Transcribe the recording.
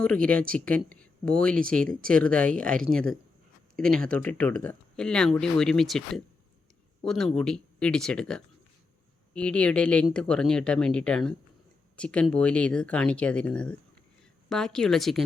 100 gram chicken boil ചെയ്ത് ചെറുതായി അരിഞ്ഞത് ഇതിനകത്തോട്ട് ഇട്ട് കൊടുക്കുക. എല്ലാം കൂടി ഒരുമിച്ചിട്ട് ഒന്നും കൂടി ഇടിച്ചെടുക്കുക. വീഡിയോയുടെ ലെങ്ത്ത് കുറഞ്ഞു കിട്ടാൻ വേണ്ടിയിട്ടാണ് ചിക്കൻ ബോയിൽ ചെയ്ത് കാണിക്കാതിരുന്നത്. ബാക്കിയുള്ള ചിക്കൻ.